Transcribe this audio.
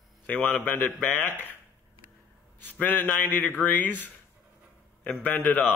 So you want to bend it back, spin it 90 degrees, and bend it up.